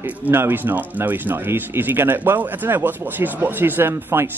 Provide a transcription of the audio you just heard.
No, he's not. No, he's not. Is he going to? Well, I don't know. What's his fight